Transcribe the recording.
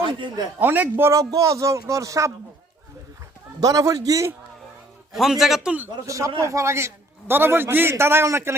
অনেক বড় উগ্গো অজগর সাপ ধরা ফইজ্জে। হন জাগাত্তুন সাপ ফারা গিয়ে ধরা ফইজ্জে, দাদা অনে এক্কানা